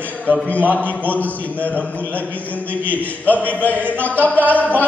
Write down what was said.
कभी माँ की गोद सी नरम लगी जिंदगी, कभी बहना का प्यार।